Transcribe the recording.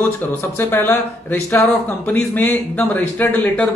करो। सबसे पहला registrar of companies में एकदम रजिस्टर्ड लेटर।